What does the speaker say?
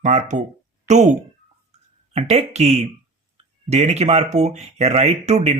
మార్పు. టు అంటే కి. దేనికి మార్పు? A right to.